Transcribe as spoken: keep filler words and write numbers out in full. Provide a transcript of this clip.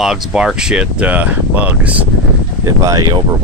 Logs, bark shit, uh, bugs if I over.